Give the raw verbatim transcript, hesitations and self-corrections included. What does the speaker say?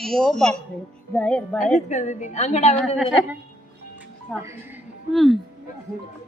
ओ बापरे, बाहेर बाहेर. अशीच करते ती. अंगडा. हम्म.